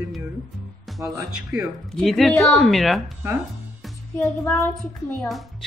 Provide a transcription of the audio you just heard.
Demiyorum. Vallahi çıkıyor. Giydirdin mi Mira? Ha? Çıkıyor gibi ama çıkmıyor.